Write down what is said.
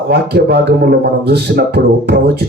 వాక్య భాగములో మనం చూసినప్పుడు ప్రవచన.